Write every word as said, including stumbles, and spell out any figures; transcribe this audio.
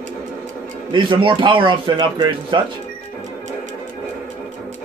Need some more power-ups and upgrades and such.